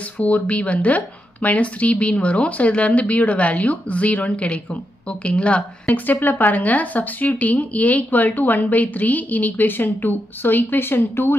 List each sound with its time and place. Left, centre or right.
0.2 s speech: left
5.9 s speech: left